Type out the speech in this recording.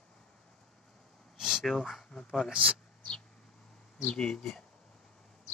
Сел на палец. Иди, иди.